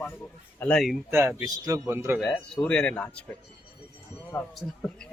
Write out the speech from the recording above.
ಅಲ್ಲ, ಇಂಥ ಬಿಸಿಲಿಗೆ ಬಂದ್ರುವೆ ಸೂರ್ಯನೇ ನಾಚ್ಬೇಕು.